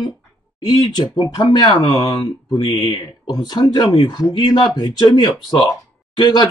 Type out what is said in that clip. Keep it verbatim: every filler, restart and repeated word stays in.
이 제품 판매하는 분이 상점이 후기나 별점이 없어. 그래가지고.